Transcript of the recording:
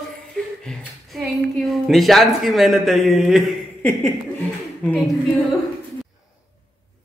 Thank you. Nishant की मेहनत है ये। Thank you.